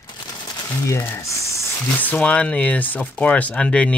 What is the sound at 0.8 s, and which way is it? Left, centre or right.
Speech, left.